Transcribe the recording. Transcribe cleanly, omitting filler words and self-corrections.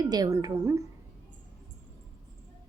దేవుని రూమ్.